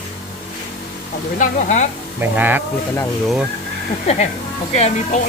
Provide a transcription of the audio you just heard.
เอาเดี๋ยวไปนั่งก็ฮัก ไม่หักนี่ก็นั่งอยู่ ของแกมีโต๊ะ